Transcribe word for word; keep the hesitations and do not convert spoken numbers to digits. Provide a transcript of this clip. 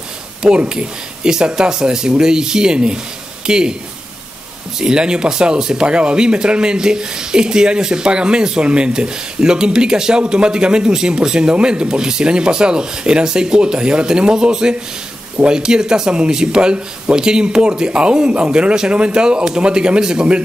Porque esa tasa de seguridad e higiene que el año pasado se pagaba bimestralmente, este año se paga mensualmente, lo que implica ya automáticamente un cien por ciento de aumento, porque si el año pasado eran seis cuotas y ahora tenemos doce, cualquier tasa municipal, cualquier importe, aún aunque no lo hayan aumentado, automáticamente se convierte